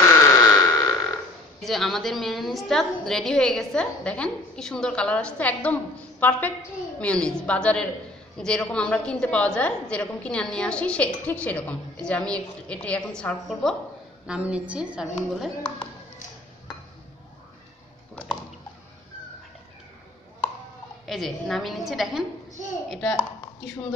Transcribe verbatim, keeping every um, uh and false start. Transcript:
এই যে আমাদের মেয়োনিজটা রেডি হয়ে গেছে, দেখেন কি সুন্দর কালার আসছে, একদম পারফেক্ট মেয়োনিজ। বাজারের যেরকম আমরা কিনতে পাওয়া যায়, যেরকম কিনে নিয়ে আসি সে ঠিক সেরকম। এই যে আমি এটি এখন সার্ভ করব, নামিয়ে নিচ্ছি সার্ভিং বলে। এই যে নামিয়ে নিচ্ছি, দেখেন এটা কি সুন্দর।